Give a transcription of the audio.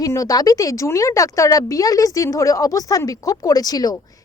বিভিন্ন দাবিতে জুনিয়র ডাক্তাররা 42 দিন ধরে অবস্থান বিক্ষোভ করেছিল।